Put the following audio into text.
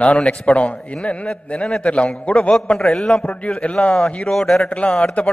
நானும் நெக்ஸ்ட் படம் என்னன்னே தெரியல. அவங்க கூட ஒர்க் பண்ற எல்லா ப்ரொடியூஸ், எல்லா ஹீரோ, டைரக்டர்லாம் அடுத்த படம்.